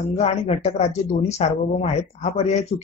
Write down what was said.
संघ आणि घटक राज्य दोन्ही सार्वभौम आहेत, हा पर्याय चुकीचा.